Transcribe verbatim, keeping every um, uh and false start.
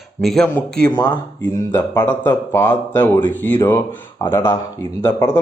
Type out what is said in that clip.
மிக முக்கியமாக இந்த படத்தை பார்த்த ஒரு ஹீரோ, அடடா இந்த படத்தில்.